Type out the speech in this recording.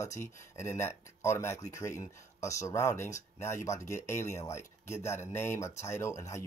And then that automatically creating a surroundings. Now you're about to get alien-like. Give that a name, a title, and how you